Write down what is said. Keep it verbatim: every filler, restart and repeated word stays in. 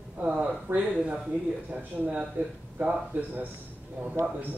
Uh, created enough media attention that it got business, you know, got business.